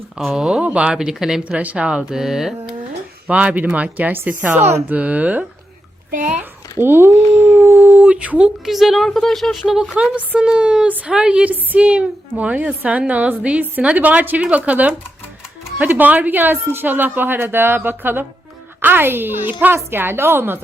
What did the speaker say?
Oo, Barbie'li kalem tıraş aldı. Barbie'li makyaj seti aldı. Ve Oo, çok güzel arkadaşlar, şuna bakar mısınız? Her yeri sim. Var ya, sen de az değilsin. Hadi Bahar, çevir bakalım. Hadi Barbie gelsin inşallah Bahar'a da bakalım. Ay, pas geldi, olmaz.